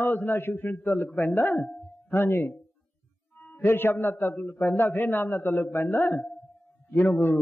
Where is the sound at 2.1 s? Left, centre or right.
Left.